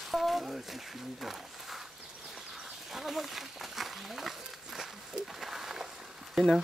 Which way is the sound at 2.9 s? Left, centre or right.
Centre.